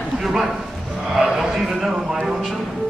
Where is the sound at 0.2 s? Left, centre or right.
Centre.